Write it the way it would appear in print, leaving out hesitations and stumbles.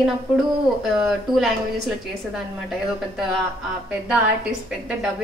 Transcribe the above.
అప్పుడు 2 లాంగ్వేజెస్లో చేసేదన్నమాట. ఏదో పెద్ద ఆర్టిస్ట్, పెద్ద డబ్బింగ్.